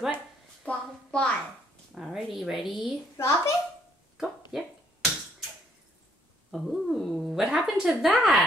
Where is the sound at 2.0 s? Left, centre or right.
Centre.